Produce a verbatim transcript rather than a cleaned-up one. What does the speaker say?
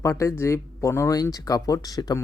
পাটে যে পনেরো ইঞ্চ কাপড় সেটা।